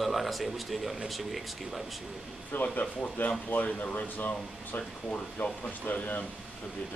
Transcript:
But like I said, we still got to make sure we execute like we should. I feel like that fourth down play in the red zone, second quarter, if y'all punch that in, could be a